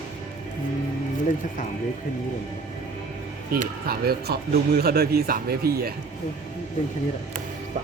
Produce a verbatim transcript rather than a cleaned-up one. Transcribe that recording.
อืมเล่นแค่สาม wave แค่นี้เลยนะ พี่สาม wave เขาดูมือเขาด้วยพี่สาม wave พี่อะ เออเล่นแค่นี้แหละ